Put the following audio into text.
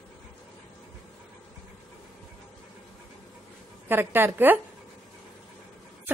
கரெக்டா இருக்கு.